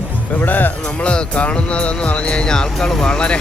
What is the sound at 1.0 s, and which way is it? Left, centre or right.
Speech, left.